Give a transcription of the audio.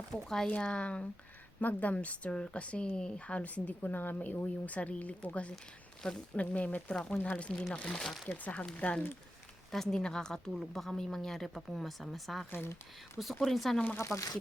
Po kayang mag-dumpster kasi halos hindi ko na nga maiuwi yung sarili ko kasi pag nagme-metro ako, halos hindi na ako makaakyat sa hagdan. Tapos hindi nakakatulog. Baka may mangyari pa pong masama sa akin. Gusto ko rin sanang makapag